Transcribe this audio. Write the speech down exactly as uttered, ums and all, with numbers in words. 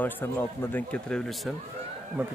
Ağaçların altında denk getirebilirsin. Ama